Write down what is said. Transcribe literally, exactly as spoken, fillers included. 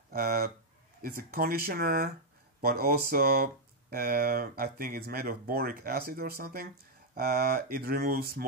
Uh, it's a conditioner, but also uh, I think it's made of boric acid or something. Uh, it removes